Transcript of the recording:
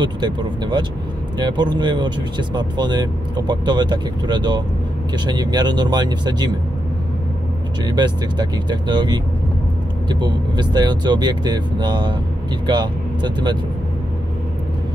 Tutaj porównywać. Porównujemy oczywiście smartfony kompaktowe, takie, które do kieszeni w miarę normalnie wsadzimy. Czyli bez tych takich technologii typu wystający obiektyw na kilka centymetrów.